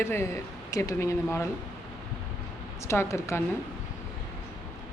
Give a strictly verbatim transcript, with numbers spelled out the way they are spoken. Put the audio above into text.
பேர் கேட்டிருந்தீங்க இந்த மாடல் ஸ்டாக் இருக்கான்னு.